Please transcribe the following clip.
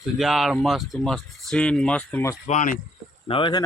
ઝાડ, મસ્ત મસ્ત સીન, મસ્ત મસ્ત પાણી. ને હવે છે ને.